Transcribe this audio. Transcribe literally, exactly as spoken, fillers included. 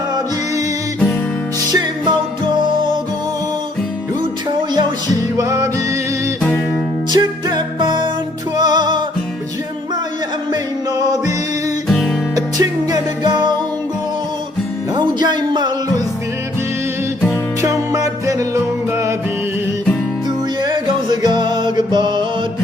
ပြီရှေ့မောက်တော်ကိုလူထောင်ရောက်ရှိပါပြီချစ်တဲ့ပန်းထွားဘရင်မရဲ့အမိန်တော်သည်အချစ်ငယ်တကောင်ကိုလောင်ကြိုင်မှလွတ်စေပြီဖြောင်းမတဲ့နှလုံးသားသည်သူရဲ့ကောင်းစကားကပါ။